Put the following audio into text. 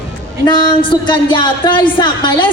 นางสุกัญญาไตรศักดิ์หมายเลข